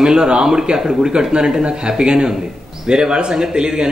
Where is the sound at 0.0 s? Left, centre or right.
Centre; by 2.0 s right.